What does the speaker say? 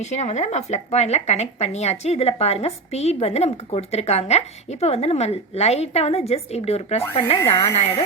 மிஷினை வந்து நம்ம ஃப்ளக் பாயிண்டில் கனெக்ட் பண்ணியாச்சு. இதில் பாருங்கள், ஸ்பீட் வந்து நமக்கு கொடுத்துருக்காங்க. இப்போ வந்து நம்ம லைட்டாக வந்து ஜஸ்ட் இப்படி ஒரு ப்ரெஸ் பண்ணால் இது ஆன் ஆகிடும்.